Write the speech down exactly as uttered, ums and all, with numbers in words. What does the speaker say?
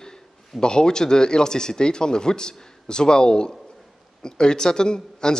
Behoud je de elasticiteit van de voet, zowel uitzetten en